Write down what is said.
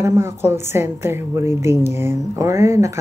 Para mga call center reading yan. Or